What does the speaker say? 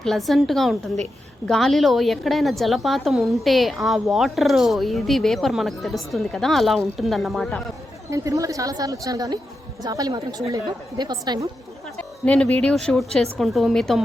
ప్లజెంట్గా ఉంటుంది. గాలిలో ఎక్కడైనా జలపాతం ఉంటే ఆ వాటర్ ఇది వేపర్ మనకు తెలుస్తుంది కదా, అలా ఉంటుందన్నమాట. నేను తిరుమలకి చాలాసార్లు వచ్చాను కానీ జాపాలి మాత్రం చూడలేదు. ఇదే ఫస్ట్ టైం. నేను వీడియో షూట్ చేసుకుంటూ మీతో.